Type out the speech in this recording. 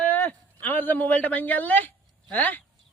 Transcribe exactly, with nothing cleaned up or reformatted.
আমার যে মোবাইলটা ভেঙে গেলে, হ্যাঁ।